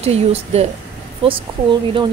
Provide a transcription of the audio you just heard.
To use the for school we don't.